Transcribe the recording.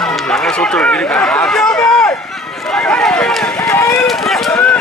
Sou Torvilho gramado.